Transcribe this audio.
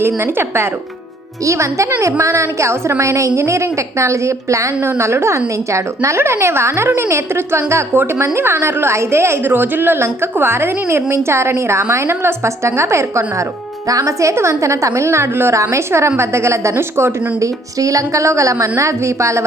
వెళ్ళిందని చెప్పారు. ఈ వంతెన నిర్మాణానికి అవసరమైన ఇంజనీరింగ్ టెక్నాలజీ ప్లాన్ను నలుడు అందించాడు. నలుడు అనే వానరుని నేతృత్వంగా కోటి మంది వానరులు 5 రోజుల్లో లంకకు వారధిని నిర్మించారని రామాయణంలో స్పష్టంగా పేర్కొన్నారు. రామసేతు వంతెన తమిళనాడులో రామేశ్వరం వద్ద గల ధనుష్ కోటి నుండి శ్రీలంకలో గల మన్నార్ ద్వీపాల